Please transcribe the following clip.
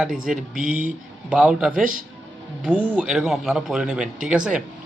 জের বি, বা উল্টা পেশ বু, এরকম আপনারা পড়ে নেবেন, ঠিক আছে?